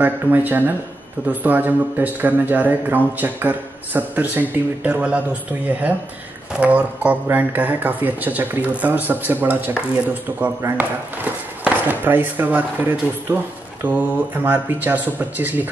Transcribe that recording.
Back to my channel. तो दोस्तों आज हम लोग टेस्ट करने जा रहे हैं ग्राउंड चक्कर 70 सेंटीमीटर वाला दोस्तों ये है और कॉक ब्रांड का है। काफ़ी अच्छा चक्री होता है और सबसे बड़ा चक्री है दोस्तों कॉक ब्रांड का। इसका प्राइस का बात करें दोस्तों तो MRP 425 लिखा।